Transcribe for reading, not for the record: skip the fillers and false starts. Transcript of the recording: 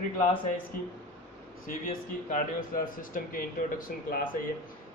Class है इसकी, CVS की कार्डियोवास्कुलर सिस्टम की इंट्रोडक्शन क्लास है ये।